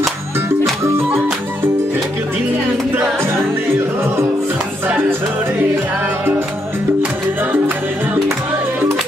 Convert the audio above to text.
एक दिन त जाने हो संसार छोडेर।